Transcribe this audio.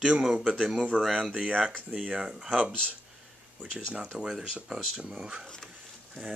Do move, but they move around the hubs, which is not the way they're supposed to move.